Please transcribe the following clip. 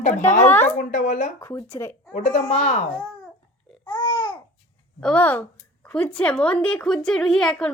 ভাউটা কোনটা বলো? খুঁজছে। ওটা তো মাও। ও খুঁজছে, মন দিয়ে খুঁজছে রুহি এখন।